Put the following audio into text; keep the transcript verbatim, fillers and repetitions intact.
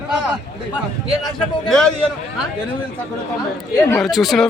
మరి చూసిన.